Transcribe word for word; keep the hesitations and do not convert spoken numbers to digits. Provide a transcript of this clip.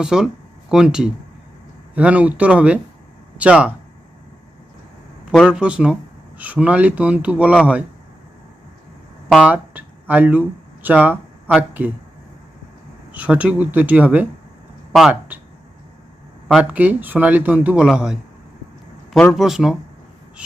ফসল কোনটি? এখানে উত্তর হবে চা। পরের প্রশ্ন, সোনালি তন্তু বলা হয় পাট, আলু, চা, আখকে। সঠিক উত্তরটি হবে পাট। পাটকেই সোনালি তন্তু বলা হয়। পরের প্রশ্ন।